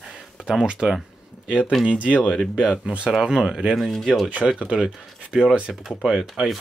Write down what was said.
Потому что это не дело, ребят, но все равно, реально не дело. Человек, который в первый раз себе покупает iPhone,